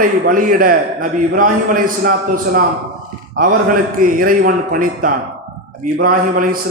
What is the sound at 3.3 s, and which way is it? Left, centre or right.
A man's voice, right.